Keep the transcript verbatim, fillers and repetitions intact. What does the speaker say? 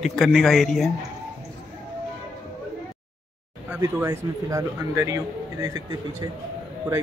टिक करने का एरिया है। अभी तो गाइस मैं फ़िलहाल अंदर ही हूँ, ये देख सकते हैं पीछे पूरा।